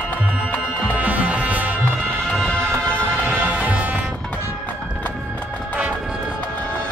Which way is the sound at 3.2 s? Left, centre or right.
Right.